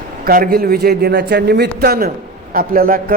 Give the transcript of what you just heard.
कारगिल विजय दिनाच्या निमित्तानं आपल्याला.